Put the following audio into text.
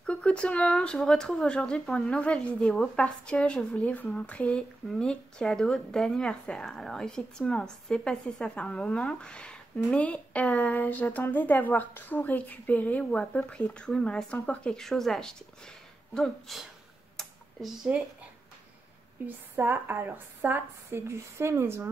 Coucou tout le monde, je vous retrouve aujourd'hui pour une nouvelle vidéo parce que je voulais vous montrer mes cadeaux d'anniversaire. Alors effectivement, c'est passé, ça fait un moment, mais j'attendais d'avoir tout récupéré ou à peu près tout. Il me reste encore quelque chose à acheter. Donc, j'ai eu ça. Alors ça, c'est du fait maison.